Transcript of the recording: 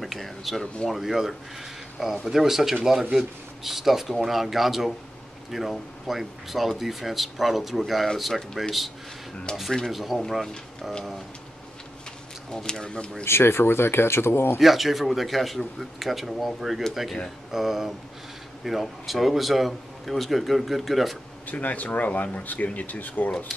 McCann instead of one or the other. But there was such a lot of good stuff going on. Gonzo, you know, playing solid defense. Prado threw a guy out of second base. Freeman is a home run. I don't think I remember anything. Schaefer with that catch at the wall. Yeah, Schaefer with that catch in the wall. Very good. Thank you. You know, so it was good effort. 2 nights in a row, Limeworks giving you 2 scoreless.